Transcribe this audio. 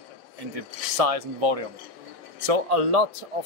In the size and volume. So a lot of